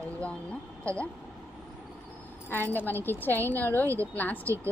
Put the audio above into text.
ఉందా కదా. అండ్ మనకి చైనాలో ఇది ప్లాస్టిక్.